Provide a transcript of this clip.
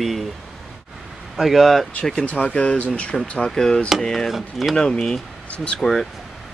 I got chicken tacos and shrimp tacos and, you know me, some squirt.